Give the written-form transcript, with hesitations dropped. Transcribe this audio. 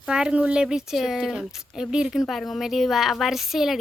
பாருங்க, உள்ள எப்படி இருக்குன்னு பாருங்க. மாதிரி வரிசையில்.